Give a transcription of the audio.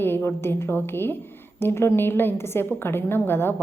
వేయకూడదు దీంట్లో నీళ్ళు ఇంతసేపు కడిగినాం కదా.